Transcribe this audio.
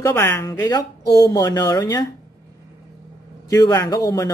Có bằng cái góc OMN đâu nhé. Chưa bằng góc OMN.